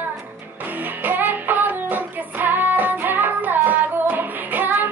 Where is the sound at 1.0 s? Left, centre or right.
Right.